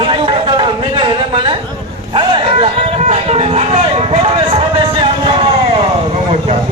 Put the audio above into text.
হিন্দু মুসলমান মিলে হেলে মানে। হ্যাঁ, প্রথমে স্বদেশী আন্দোলন।